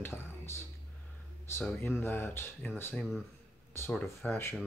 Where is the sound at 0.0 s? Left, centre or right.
Left.